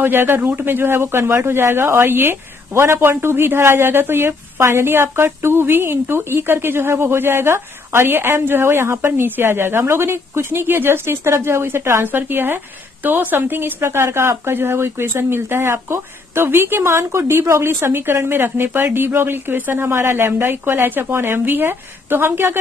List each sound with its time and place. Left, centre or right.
0.0 s speech: right